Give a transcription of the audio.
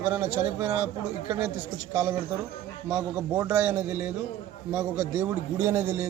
ఎవరైనా చనిపోయినప్పుడు ఇక్కడనే తీసుకొచ్చి కాలబెడతారు. మాకు ఒక బోర్డ్రాయి అనేది లేదు, మాకు ఒక దేవుడి గుడి అనేది లేదు.